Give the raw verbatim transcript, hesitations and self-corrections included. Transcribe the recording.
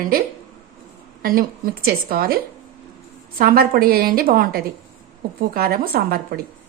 అండి అన్నీ మిక్స్ చేసుకోవాలి. సాంబార్ పొడి వేయండి, బాగుంటుంది. ఉప్పు, కారము, సాంబార్ పొడి.